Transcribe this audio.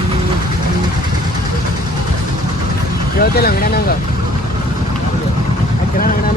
ಕೇಳ್ತಿಲ್ಲ ಅಂಗಡಿನಾಗ, ಆ ಕಿರಾಣ ಅಂಗಡಿ.